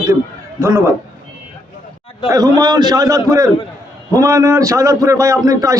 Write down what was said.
দিন। ধন্যবাদ। হুমায়ুন শাহজাদপুরের ভাই আপনি একটু।